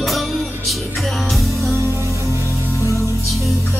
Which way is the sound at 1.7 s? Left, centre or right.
Right.